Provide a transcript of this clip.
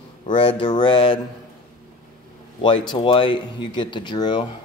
Red to red, white to white, you get the drill.